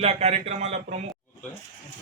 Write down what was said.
कार्यक्रमाला प्रमुख बोलतोय.